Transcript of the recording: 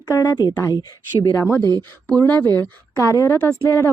करण्यात येत आहे. शिबिरामध्ये पूर्ण वेळ कार्यरत असलेल्या.